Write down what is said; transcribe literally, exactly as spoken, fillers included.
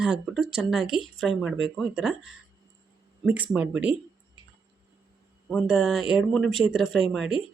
ಹಾಕ್ಬಿಟ್ಟು ಚೆನ್ನಾಗಿ ಫ್ರೈ ಮಾಡಬೇಕು. ಈ ಥರ ಮಿಕ್ಸ್ ಮಾಡಿಬಿಡಿ. ಒಂದು ಎರಡು ಮೂರು ನಿಮಿಷ ಈ ಥರ ಫ್ರೈ ಮಾಡಿ.